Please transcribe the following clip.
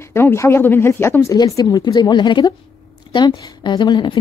تمام، وبيحاول ياخدوا من ال healthy atoms اللي هي ال stable molecule زي ما قلنا هنا كده، تمام. زي ما قلنا هنا.